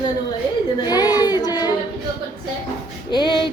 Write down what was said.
এই যে এই।